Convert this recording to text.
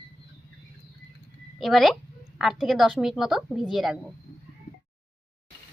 এবারে 8 থেকে 10 মিনিট মতো ভিজিয়ে রাখবো।